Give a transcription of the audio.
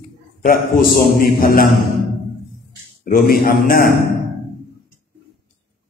พระผู้ทรงมีพลัง หรือมีอำนาจ